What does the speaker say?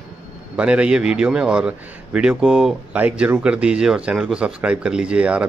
बने रहिए वीडियो में और वीडियो को लाइक ज़रूर कर दीजिए और चैनल को सब्सक्राइब कर लीजिए यार।